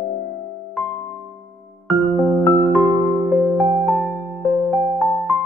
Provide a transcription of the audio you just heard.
(no speech)